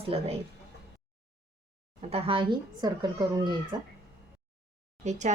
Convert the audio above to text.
जाईल. आता हाही सर्कल करून घ्यायचा. हे चार.